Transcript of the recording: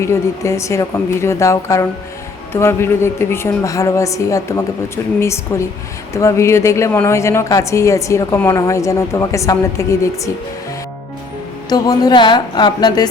Video দিতে, সেরকম video দাও, কারণ তোমার ভিডিও দেখতে ভীষণ ভালোবাসি আর তোমাকে প্রচুর মিস করি। তোমার ভিডিও দেখলে মনে হয় যেন কাছেই আছি, এরকম মনে হয় যেন তোমাকে সামনে থেকেই দেখছি। তো বন্ধুরা, আপনাদের